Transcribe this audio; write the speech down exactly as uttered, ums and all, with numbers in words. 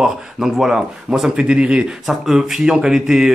Donc voilà, moi ça me fait délirer. Ça, euh, Fillon, quand il était.